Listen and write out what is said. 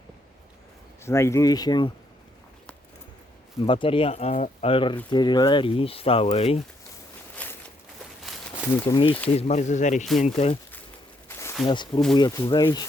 Znajduje się bateria artylerii stałej. No to miejsce jest bardzo zarośnięte. Ja spróbuję tu wejść.